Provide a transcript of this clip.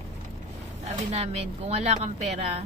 Sabi namin, kung wala kang pera,